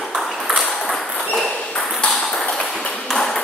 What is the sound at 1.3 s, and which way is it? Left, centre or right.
Ping, centre.